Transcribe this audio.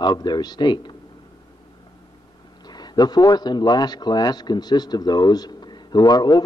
Of their state. The fourth and last class consists of those who are over.